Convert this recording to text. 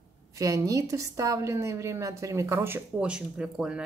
Фианиты вставленные время от времени. Короче, очень прикольно.